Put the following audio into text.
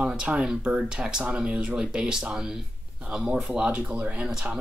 A time, bird taxonomy was really based on morphological or anatomical.